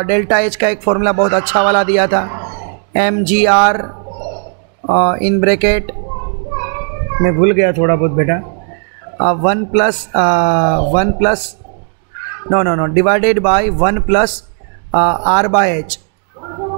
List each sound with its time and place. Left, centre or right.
0.0 s a man's voice: right
4.9 s a man's voice: right
7.3 s speech: right
9.2 s a man's voice: right
12.4 s a man's voice: right